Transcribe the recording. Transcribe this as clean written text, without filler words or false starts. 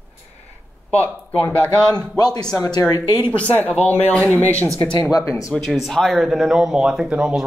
But going back on, wealthy cemetery, 80% of all male inhumations contain weapons, which is higher than the normal. I think the normal is